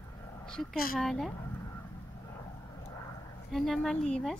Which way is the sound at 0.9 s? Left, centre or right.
Centre.